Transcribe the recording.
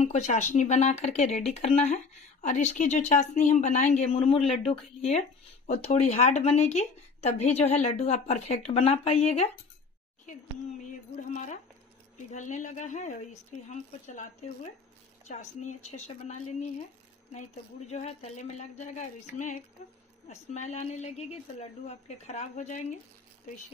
हमको चाशनी बना करके रेडी करना है। और इसकी जो चाशनी हम बनाएंगे मुरमुर लड्डू के लिए वो थोड़ी हार्ड बनेगी, तभी जो है लड्डू आप परफेक्ट बना पाइएगा। देखिए ये गुड़ हमारा पिघलने लगा है और इसकी हमको चलाते हुए चाशनी अच्छे से बना लेनी है, नहीं तो गुड़ जो है तले में लग जाएगा और इसमें एक स्मेल आने लगेगी तो लड्डू आपके खराब हो जाएंगे। तो इसी।